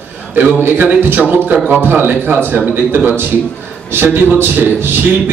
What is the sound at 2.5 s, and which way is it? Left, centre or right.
Speech, right.